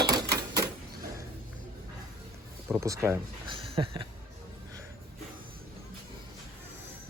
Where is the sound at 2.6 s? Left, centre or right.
Centre.